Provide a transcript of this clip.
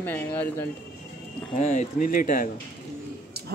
में आएगा रिजल्ट। हाँ, इतनी लेट आएगा।